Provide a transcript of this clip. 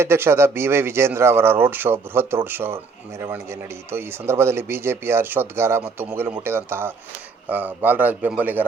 ಅಧ್ಯಕ್ಷರಾದ BY Vijayendra ಅವರ road show, ಬೃಹತ್ ರೋಡ್ ಶೋ ಮೆರವಣಿಗೆ ನಡೆಯಿತು. ಈ ಸಂದರ್ಭದಲ್ಲಿ ಬಿಜೆಪಿಯ ಹರ್ಷೋದ್ಗಾರ ಮತ್ತು ಮುಗಿಲು ಮುಟ್ಟಿದಂತಹ ಬಾಲರಾಜ್ ಬೆಂಬಲಿಗರ.